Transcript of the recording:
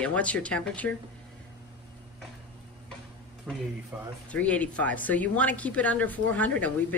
And what's your temperature? 385. 385. So you want to keep it under 400, and we've been